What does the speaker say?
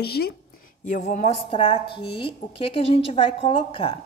E eu vou mostrar aqui o que que a gente vai colocar.